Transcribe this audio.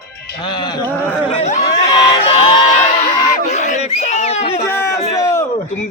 अनेक आरोप.